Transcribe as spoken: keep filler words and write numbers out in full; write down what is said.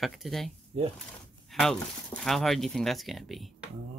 Truck today? Yeah. How how hard do you think that's gonna be? Uh,